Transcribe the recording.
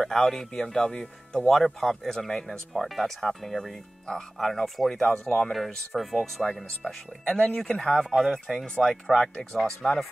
For Audi, BMW, the water pump is a maintenance part. That's happening every, I don't know, 40,000 kilometers for Volkswagen especially. And then you can have other things like cracked exhaust manifold.